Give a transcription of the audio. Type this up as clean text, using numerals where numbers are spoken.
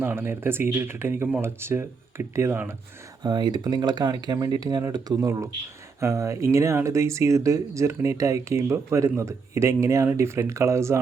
നേരത്തെ സീഡ് ഇട്ടിട്ട് എനിക്ക് മുളച്ച് കിട്ടിയതാണ്. ഇതിപ്പോൾ നിങ്ങളെ കാണിക്കാൻ വേണ്ടിയിട്ട് ഞാൻ എടുത്തു എന്നുള്ളൂ. ഇങ്ങനെയാണ് ഇത് ഈ സീഡ് ജെർമിനേറ്റ് ആയി കഴിയുമ്പോൾ വരുന്നത്. ഇതെങ്ങനെയാണ് ഡിഫറെൻറ്റ് കളേഴ്സ്.